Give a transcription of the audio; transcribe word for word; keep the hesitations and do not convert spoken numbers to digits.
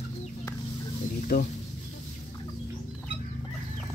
So, dito.